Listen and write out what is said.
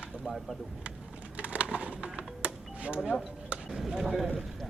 สบายปลาดุก ลองเดียว